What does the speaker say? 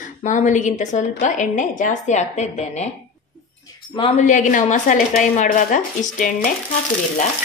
ಮಾಮೂಲಿಗಿಂತ ಸ್ವಲ್ಪ ಎಣ್ಣೆ ಜಾಸ್ತಿ ಹಾಕ್ತಾ ಇದ್ದೇನೆ. ಮಾಮೂಲಿಯಾಗಿ ನಾವು ಮಸಾಲೆ ಫ್ರೈ ಮಾಡುವಾಗ ಇಷ್ಟು ಎಣ್ಣೆ ಹಾಕುವುದಿಲ್ಲ.